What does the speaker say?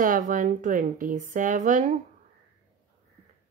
7 27.